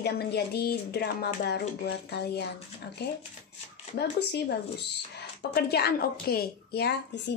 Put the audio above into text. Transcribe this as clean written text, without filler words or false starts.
Tidak menjadi drama baru buat kalian, oke? Bagus sih, bagus. Pekerjaan oke, ya. Di sini.